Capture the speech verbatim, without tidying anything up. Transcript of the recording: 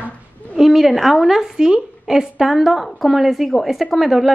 Y miren, aún así, estando, como les digo, este comedor, la